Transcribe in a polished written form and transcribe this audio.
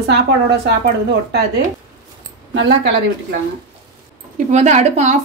சாப்பாடோட சாப்பாடு வந்து ஒட்டாது. நல்லா கிளறி விட்டுக்கலாங்க. இப்போ வந்து அடுப்பு ஆஃப்.